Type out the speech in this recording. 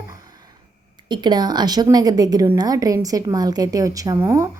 ఇక్కడ అశోక్ నగర్ దగ్గర ఉన్న ట్రెండ్ సెట్ మాల్కి అయితే వచ్చాము.